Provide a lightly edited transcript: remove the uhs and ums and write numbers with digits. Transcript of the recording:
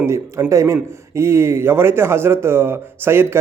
అంటే I mean ఈ ఎవరైతే హజరత్ సయ్యద్.